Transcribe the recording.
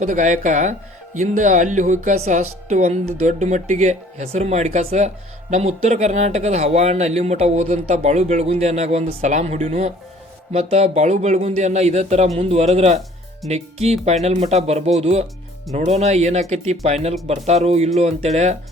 ಗಾಯಕ ಇಂದ ಅಲ್ಲಿ ಹೋಗ್ಕಾಸ ಅಷ್ಟು ಒಂದು ದೊಡ್ಡ ಮಟ್ಟಿಗೆ ಹೆಸರು ಮಾಡಿಕಾಸ ನಮ್ಮ ಉತ್ತರ ಕರ್ನಾಟಕದ ಹವಾನ ಅಲ್ಲಿ ಮಠ ಹೋದಂಥ ಬಾಳು ಬೆಳಗುಂದಿ ಅನ್ನಾಗ ಒಂದು ಸಲಾಮ್ ಹೊಡಿನು. ಮತ್ತು ಬಾಳು ಬೆಳಗುಂದಿ ಅನ್ನ ಇದೇ ಥರ ಮುಂದುವರೆದ್ರ ನೆಕ್ಕಿ ಫೈನಲ್ ಮಠ ಬರ್ಬೋದು. ನೋಡೋಣ ಏನಾಕೈತಿ, ಫೈನಲ್ ಬರ್ತಾರೋ ಇಲ್ಲೋ ಅಂತೇಳಿ.